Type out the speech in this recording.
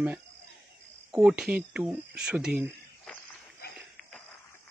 है कोठी टू सुदीन।